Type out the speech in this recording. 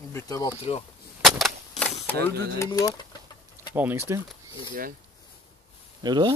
Bytter jeg batteri, da. Hva er det du driver med da? Vanningstid. Ikke. Gjør du det?